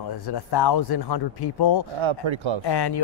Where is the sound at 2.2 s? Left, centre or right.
Right.